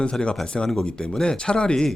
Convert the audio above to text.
사례가 발생하는 거기 때문에 차라리